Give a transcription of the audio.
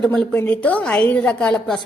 కుడుముల పిండితో 5 రకాల.